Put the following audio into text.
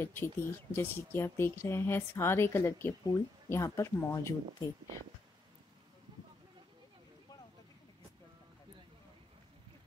अच्छी थी। जैसे कि आप देख रहे हैं सारे कलर के फूल यहाँ पर मौजूद थे।